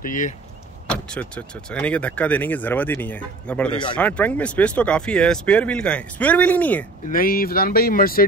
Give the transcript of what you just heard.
तो ये अच्छा, यानी कि धक्का देने की जरूरत ही नहीं है। जबरदस्त। हाँ, ट्रंक में स्पेस तो काफी है। स्पेयर व्हील कहाँ है? स्पेयर व्हील ही नहीं है। नहीं फैजान भाई, मर्सिडीज।